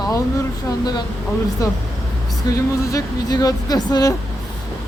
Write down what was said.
Almıyorum şu anda, ben alırsam. Psikolojim bozulacak video kapattıktan sonra.